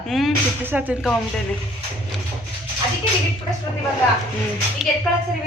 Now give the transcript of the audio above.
ಸಿಪ್ಪಿ ಸಾರು ತಿನ್ಕೊಂಬಂದ್ಬಿಟ್ಟೇನೆ. ಅದಕ್ಕೆ ನೀವು ಇಟ್ಬಿಟ್ಟಷ್ಟು ಇವಾಗ. ಈಗ ಎತ್ಕೊಳಕ್ ಸರಿ.